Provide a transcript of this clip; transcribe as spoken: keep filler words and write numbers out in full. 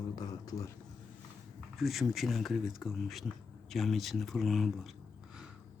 Dağıtdılar. Gül kimi iki dənə krevet qalmışdı. Gəmi içində fırlanıblar.